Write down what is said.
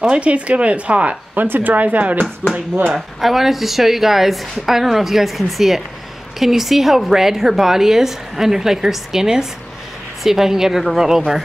Only tastes good when it's hot. Once it dries out, it's like blah. I wanted to show you guys, I don't know if you guys can see it. Can you see how red her body is and her skin is? See if I can get her to roll over.